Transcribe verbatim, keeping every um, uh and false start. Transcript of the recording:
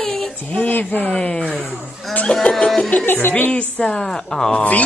David. Teresa. Oh.